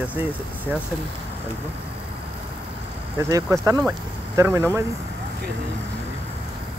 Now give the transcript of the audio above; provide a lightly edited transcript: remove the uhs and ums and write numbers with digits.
Así se hace el ese yo cuesta no término medio. Sí.